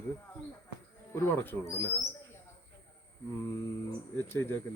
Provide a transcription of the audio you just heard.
ഒരുപാട് അക്ഷരങ്ങളുണ്ടല്ലേ? H I J K.